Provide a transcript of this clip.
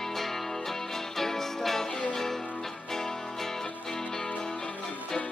Está bien. Si yo